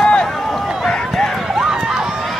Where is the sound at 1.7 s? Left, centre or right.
Centre.